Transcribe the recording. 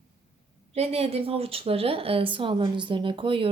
Rendelediğim havuçları soğanların üzerine koyuyorum.